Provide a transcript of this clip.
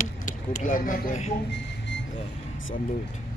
Good luck, my boy. Yeah, salute.